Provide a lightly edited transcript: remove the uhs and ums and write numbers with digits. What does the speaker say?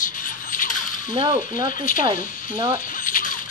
No, not this time. Not.